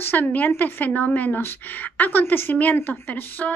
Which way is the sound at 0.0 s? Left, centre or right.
Left.